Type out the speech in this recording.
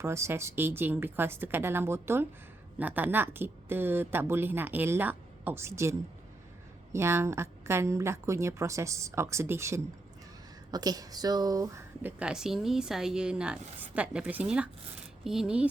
Proses aging, because dekat dalam botol, nak tak nak kita tak boleh nak elak oksigen yang akan berlakunya proses oxidation. Okay, so dekat sini saya nak start daripada sini lah. Ini.